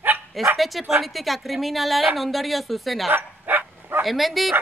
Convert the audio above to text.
Espetxe politika kriminalaren ondorio zuzena. Hemendik.